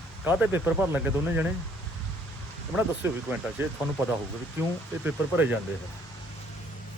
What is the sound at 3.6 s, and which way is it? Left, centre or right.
Speech, centre.